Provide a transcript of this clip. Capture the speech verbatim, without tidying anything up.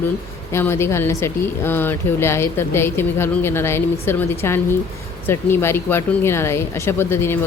यामध्ये घालण्यासाठी ठेवल्या आहे, तर त्या इथे मी घालून घेणार आहे आणि मिक्सरमध्ये छान ही चटणी बारीक वाटून घेणार आहे. अशा पद्धतीने.